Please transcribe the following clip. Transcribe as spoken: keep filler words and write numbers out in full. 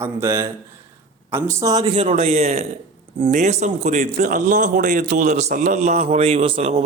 அந்த அன்சாரிகளுடைய நேசம் குறித்து அல்லாஹுடைய தூதர் ஸல்லல்லாஹு அலைஹி வஸல்லம்.